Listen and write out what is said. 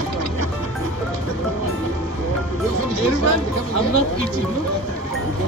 I'm not eating.